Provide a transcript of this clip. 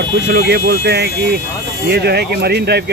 कुछ लोग ये बोलते हैं कि ये जो है कि मरीन ड्राइव के।